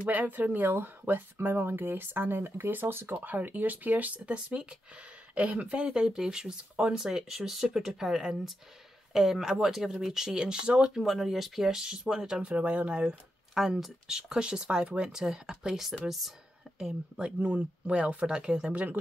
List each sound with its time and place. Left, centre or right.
0.1 s speech: right; by 11.0 s centre
11.0 s speech: centre; by 13.2 s right
13.6 s speech: centre
16.7 s speech: centre
18.7 s speech: right